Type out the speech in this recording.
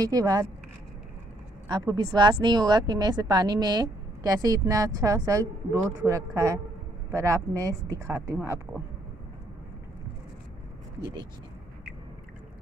के बाद आपको विश्वास नहीं होगा कि मैं इसे पानी में कैसे इतना अच्छा सा ग्रोथ हो रखा है, पर आप मैं इसे दिखाती हूँ आपको। ये देखिए।